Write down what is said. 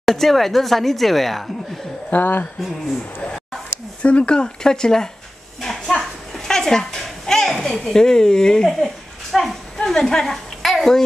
这位，侬是啥人这位啊？啊？这么高，跳起来！跳，跳起来！哎，对对。哎。蹦蹦跳跳。蹦。